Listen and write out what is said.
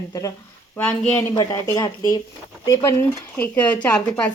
नंतर वांगे आणि बटाटे घातले, ते पण एक 4 ते 5.